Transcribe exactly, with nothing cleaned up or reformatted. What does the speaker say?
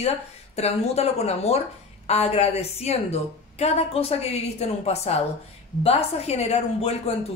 Transmútalo con amor, agradeciendo cada cosa que viviste en un pasado. Vas a generar un vuelco en tu